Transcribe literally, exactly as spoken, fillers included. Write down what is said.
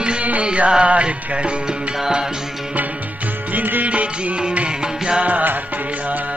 यार करींदा नहीं, जिंदड़ी जीवें यार।